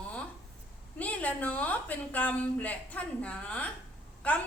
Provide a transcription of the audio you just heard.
นี่แหละหนอเป็นกรรมแหละท่านหนา กรรม